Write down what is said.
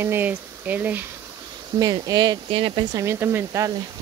Él tiene pensamientos mentales.